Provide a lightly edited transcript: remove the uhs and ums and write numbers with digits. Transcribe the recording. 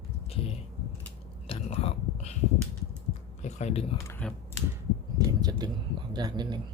โอเค ดันออก ค่อยๆดึงออกนะครับ บางทีมันจะดึงออกยากนิดนึง